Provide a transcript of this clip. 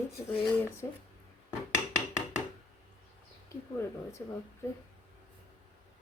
রয়ে গেছে, কি পরে রয়েছে বাপরে।